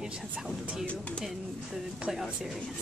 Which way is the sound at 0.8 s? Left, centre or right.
Left.